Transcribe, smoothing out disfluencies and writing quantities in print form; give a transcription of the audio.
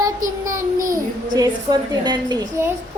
తినండి. చేసుకొని తినండి. చేసుకో.